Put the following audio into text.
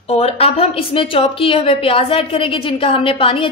और अब हम इसमें चॉप किए हुए प्याज ऐड करेंगे, जिनका हमने पानी।